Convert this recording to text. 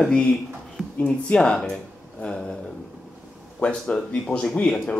Di iniziare di proseguire per